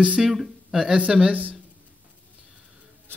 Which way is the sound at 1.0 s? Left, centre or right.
Right.